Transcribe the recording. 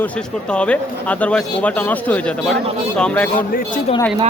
শেষ করতে হবে, আদারওয়াইজ মোবাইলটা নষ্ট হয়ে যেতে পারে। তো আমরা এখন নিচ্ছি তো নাই না।